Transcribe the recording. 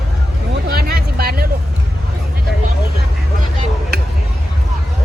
หนูทอน50 บาทแล้วลูก